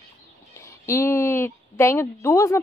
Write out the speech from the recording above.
E tenho duas no